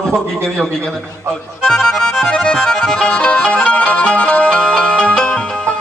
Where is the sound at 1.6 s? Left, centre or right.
Centre.